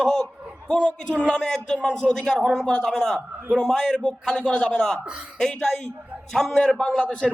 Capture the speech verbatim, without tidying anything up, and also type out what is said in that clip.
হোক, কোনো কিছুর নামে একজন মানুষের অধিকার হরণ করা যাবে না, কোনো মায়ের বুক খালি করা যাবে না। এইটাই সামনের বাংলাদেশের।